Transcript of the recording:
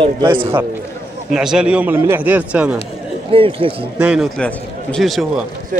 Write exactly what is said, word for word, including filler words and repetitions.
الله يسخر. النعجه اليوم المليح داير الثمن اثنين وثلاثين. اثنين وثلاثين. نمشي نشوفوها.